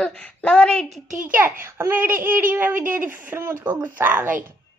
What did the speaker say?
लग रही थी, ठीक है, और मेरी एड़ी में भी दे दी, फिर मुझको गुस्सा आ गई।